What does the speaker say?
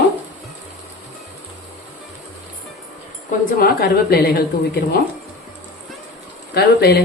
கொஞ்சமாக கருவேப்பிலை இலைகள் தூவிக்கிறோம். கருவேப்பிலை.